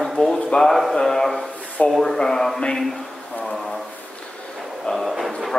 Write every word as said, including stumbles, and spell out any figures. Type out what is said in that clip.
Composed by uh, four uh, main uh, uh, enterprises.